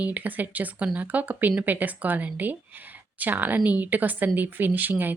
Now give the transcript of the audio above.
నీట్గా సెట్ చేసుకున్నాక ఒక పిన్ పెట్టేసుకోవాలండి. చాలా నీట్గా వస్తుంది ఫినిషింగ్ అయితే.